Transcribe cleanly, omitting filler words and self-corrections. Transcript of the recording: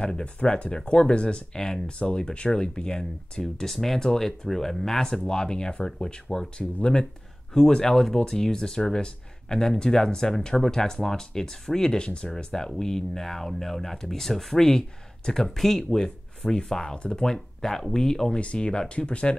Competitive threat to their core business, and slowly but surely began to dismantle it through a massive lobbying effort, which worked to limit who was eligible to use the service. And then in 2007, TurboTax launched its free edition service that we now know not to be so free, to compete with FreeFile, to the point that we only see about 2%